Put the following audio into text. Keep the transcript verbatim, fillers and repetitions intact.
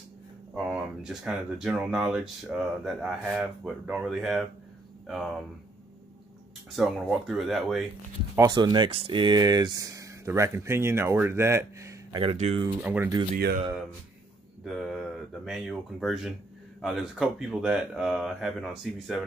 Um, just kind of the general knowledge uh, that I have but don't really have. Um, so I'm gonna walk through it that way. Also, next is the rack and pinion. I ordered that. I gotta do. I'm gonna do the um, the the manual conversion. Uh, there's a couple people that uh, have it on C B seven.